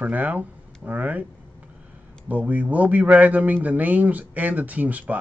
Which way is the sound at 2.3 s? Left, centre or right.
Right.